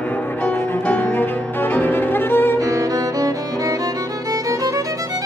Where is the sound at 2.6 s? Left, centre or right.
Right.